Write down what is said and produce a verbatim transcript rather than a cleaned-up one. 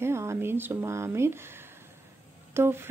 है। आमीन सुम्मा आमीन। तो।